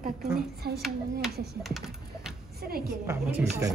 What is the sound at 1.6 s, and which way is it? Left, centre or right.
Computer keyboard, centre.